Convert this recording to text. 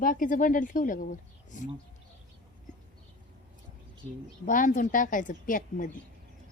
बाकीचं बंडल ठेवलं का वर? मग बांधून टाकायचं पॅक मध्ये.